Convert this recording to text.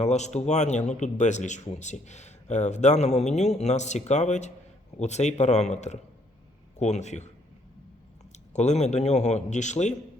Налаштування, ну, тут безліч функцій. В даному меню нас цікавить оцей параметр config. Коли ми до нього дійшли,